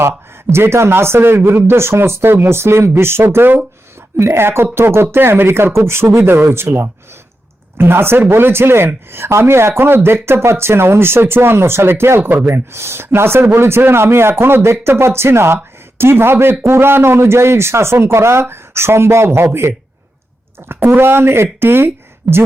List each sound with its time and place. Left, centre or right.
0.5 s speech: right
20.8 s speech: right